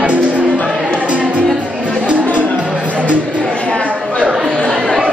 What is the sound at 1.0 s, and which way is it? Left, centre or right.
Music, right.